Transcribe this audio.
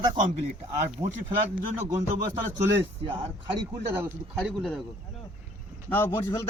Complete. আর বঁটি ফেলার জন্য গন্তব্যস্থলে চলে এসেছি। আর খাড়ি কুলটা দেখো, শুধু খাড়ি কুলটা দেখো না, বঁটি ফেলতে।